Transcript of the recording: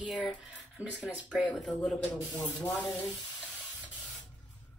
Here, I'm just gonna spray it with a little bit of warm water.